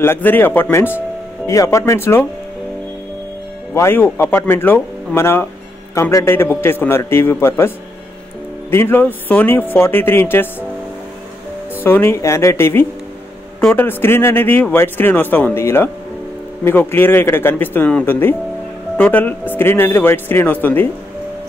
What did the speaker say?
Luxury apartments. ఈ అపార్ట్మెంట్స్లో వాయు అపార్ట్మెంట్లో మన కంప్లైంట్ అయితే బుక్ చేసుకున్నారు టీవీ పర్పస్. దీంట్లో Sony 43 inches Sony Android TV. Total screen అనేది వైట్ స్క్రీన్ వస్తూ ఉంది. ఇలా మీకు క్లియర్గా ఇక్కడ కనిపిస్తూ ఉంటుంది. టోటల్ స్క్రీన్ అనేది వైట్ స్క్రీన్ వస్తుంది.